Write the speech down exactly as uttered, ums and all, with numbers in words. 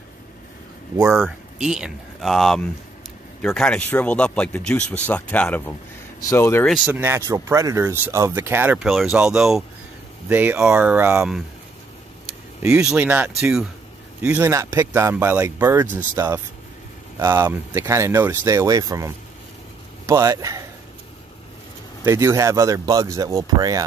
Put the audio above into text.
were eaten. Um, they were kind of shriveled up, like the juice was sucked out of them. So there is some natural predators of the caterpillars, although they are um, they're usually not too, usually not picked on by like birds and stuff. Um, they kind of know to stay away from them. But they do have other bugs that will prey on.